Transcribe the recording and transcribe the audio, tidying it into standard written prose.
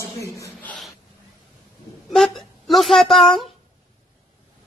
Lo hlepang?